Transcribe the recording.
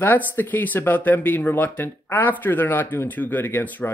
That's the case about them being reluctant after they're not doing too good against Russia.